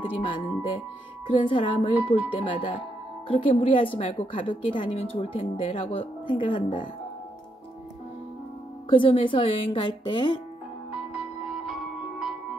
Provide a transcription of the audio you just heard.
많은데 그런 사람을 볼 때마다 그렇게 무리하지 말고 가볍게 다니면 좋을 텐데 라고 생각한다. 그 점에서 여행 갈 때.